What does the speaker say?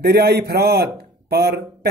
दरियाई फरात पर।